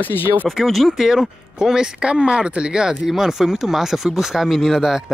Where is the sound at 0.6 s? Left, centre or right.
Centre.